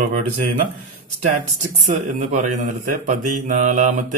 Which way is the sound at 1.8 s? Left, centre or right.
Right.